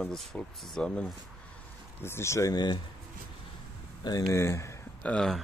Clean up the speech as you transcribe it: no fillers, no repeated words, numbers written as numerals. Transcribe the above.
Das Volk zusammen. Das ist eine.